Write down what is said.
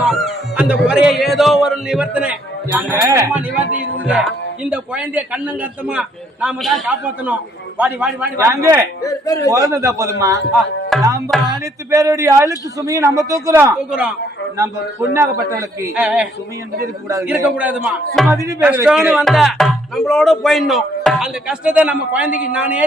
அந்த குறைய ஏதோ ஒரு நிவர்த்தனை நிவர்த்தி உண்டு. இந்த குழந்தைய கண்ணும் கருத்துமா நாம தான் காப்பாத்தணும். வாடி வாடி வாடி வாடி. ஏங்க, குழந்தை போதுமா? நம்ம அனைத்து பேருடைய அழுக்கு சுமையை நம்ம தூக்குறோம். தூக்குறோம். நம்ம பொண்ணாகப்பட்டவளுக்கு சுமை என்பது இருக்கக்கூடாது. இருக்கக்கூடாதுமா. சுமதினு பேர் வைக்கிறேன். கஷ்டம்னு வந்தா நம்மளோட போயிடணும். அந்த கஷ்டத்தை நம்ம குழந்தைக்கு நானே.